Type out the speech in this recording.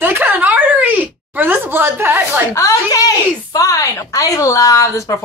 They cut an artery for this blood pack. Like, okay, jeez. Fine. I love this performance.